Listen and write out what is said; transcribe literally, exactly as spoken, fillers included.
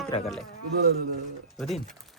કરી લે વધી ને.